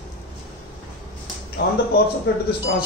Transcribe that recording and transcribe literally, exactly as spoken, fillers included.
On the power supply to this transformer.